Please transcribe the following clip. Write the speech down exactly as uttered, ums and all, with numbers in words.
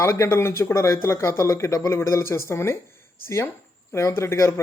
నాలుగు గంటల నుంచి కూడా రైతుల ఖాతాల్లోకి డబ్బులు విడుదల చేస్తామని సీఎం రేవంత్ రెడ్డి గారు.